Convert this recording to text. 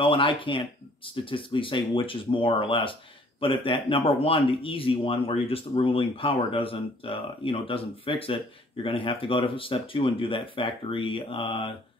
And I can't statistically say which is more or less, but if that number one, the easy one where you're just removing power doesn't fix it, you're going to have to go to step two and do that factory